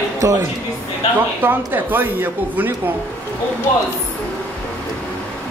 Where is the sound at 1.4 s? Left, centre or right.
Right.